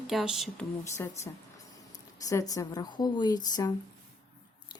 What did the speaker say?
Тяжче, тому все це враховується.